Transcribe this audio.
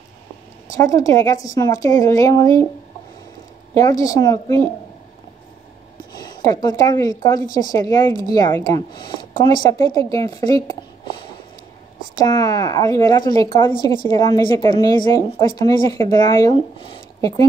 Ciao a tutti ragazzi, sono Mattia Lemoli e oggi sono qui per portarvi il codice seriale di Dialga. Come sapete, Game Freak ha rivelato dei codici che ci darà mese per mese, questo mese febbraio, e quindi.